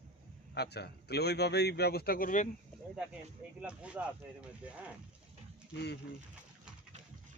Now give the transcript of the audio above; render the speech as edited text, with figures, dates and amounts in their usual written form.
আচ্ছা, তাহলে ওইভাবেই ব্যবস্থা করবেন। এই দেখেন, এইগুলা বোঝা আছে এর মধ্যে। হ্যাঁ। হুম হুম।